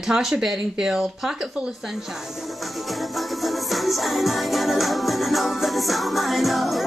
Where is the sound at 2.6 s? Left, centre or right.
Centre.